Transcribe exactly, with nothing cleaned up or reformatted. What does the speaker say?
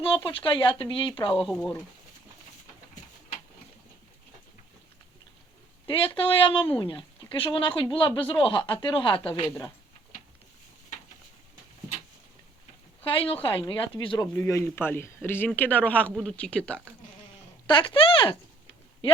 Кнопочка, я тобі їй право говорю. Ти як твоя мамуня, тільки що вона хоч була без рога, а ти рогата видра. Хайно, хайно, я тобі зроблю йолі палі. Резинки на рогах будуть тільки так. Так, так.